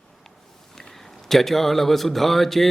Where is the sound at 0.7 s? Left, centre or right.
Centre.